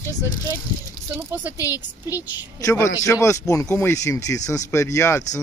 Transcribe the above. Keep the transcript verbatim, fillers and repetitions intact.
Ce să ceri, să nu poți să te explici. Ce vă, ce vă spun? Cum îi simțiți? Sunt speriați? Sunt